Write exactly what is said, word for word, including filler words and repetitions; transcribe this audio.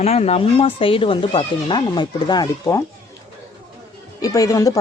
ஆனால் நம்ம சைடு வந்து பார்த்திங்கன்னா நம்ம இப்படி தான் அடிப்போம். இப்போ இது வந்து.